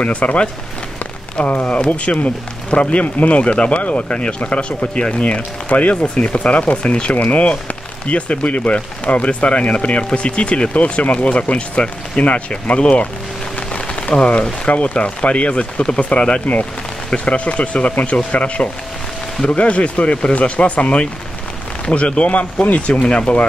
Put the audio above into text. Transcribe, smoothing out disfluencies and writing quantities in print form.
Сорвать. В общем, проблем много добавило, конечно. Хорошо, хоть я не порезался, не поцарапался, ничего. Но если были бы в ресторане, например, посетители, то все могло закончиться иначе. Могло кого-то порезать, кто-то пострадать мог. То есть хорошо, что все закончилось хорошо. Другая же история произошла со мной уже дома. Помните, у меня была